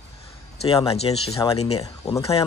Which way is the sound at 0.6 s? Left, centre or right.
Centre.